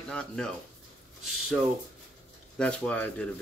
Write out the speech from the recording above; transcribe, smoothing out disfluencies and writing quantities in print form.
Not know. So that's why I did a